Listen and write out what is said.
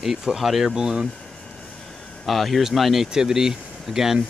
8-foot hot air balloon. Here's my nativity. Again,